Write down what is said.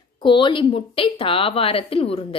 கோழி முட்டை தாவாரத்தில் உருண்டது.